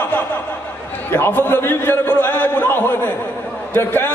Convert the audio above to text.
کہ حافظ نبیل، تیرے کولوں ایہہ گناہ ہوئے نیں، تے کہہ۔